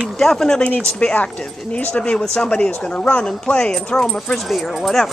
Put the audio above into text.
He definitely needs to be active. It needs to be with somebody who's going to run and play and throw him a frisbee.